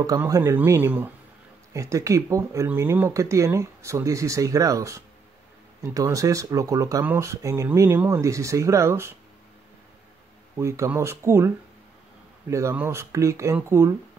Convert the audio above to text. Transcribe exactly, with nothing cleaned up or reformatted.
Colocamos en el mínimo. Este equipo, el mínimo que tiene son dieciséis grados. Entonces lo colocamos en el mínimo, en dieciséis grados. Ubicamos Cool, le damos clic en Cool.